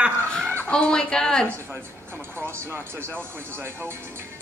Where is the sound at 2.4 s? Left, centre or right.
Right.